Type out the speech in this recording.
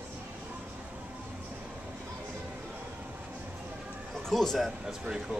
How cool is that? That's pretty cool.